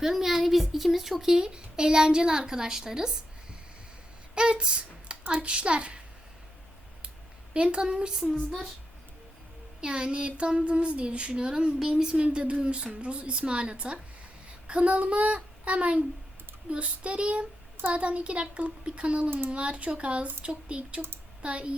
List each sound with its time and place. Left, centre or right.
0.0 s a woman's voice: centre
1.4 s a woman's voice: right
4.4 s speech: right
7.5 s speech: right
9.8 s speech: right